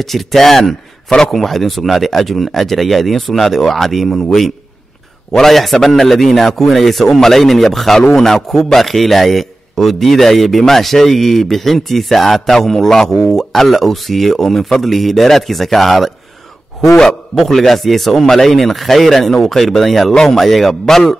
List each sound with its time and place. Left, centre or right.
0.0 s a man's voice: centre
16.9 s a man's voice: centre
17.4 s speech: centre